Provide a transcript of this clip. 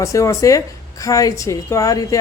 હોંશે હોંશે ખાય છે. તો આ રીતે.